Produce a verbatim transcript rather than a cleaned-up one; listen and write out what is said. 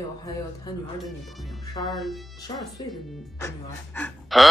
还有他女儿的女朋友，十二十二岁的女女儿。